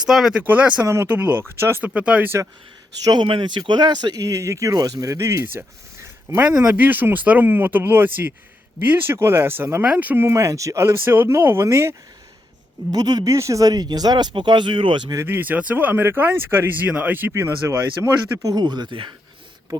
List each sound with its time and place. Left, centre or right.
0.0 s speech: centre
0.3 s speech: centre
1.9 s speech: centre
3.0 s speech: right
5.1 s a man's voice: right
9.8 s speech: centre
10.2 s speech: right
12.9 s speech: right
13.3 s speech: right
15.3 s speech: right
17.3 s speech: right
18.4 s speech: right